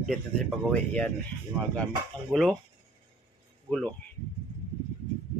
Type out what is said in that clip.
Update natin sa pag-uwi. Yan, yung mga gamit. Ang gulo. Gulo.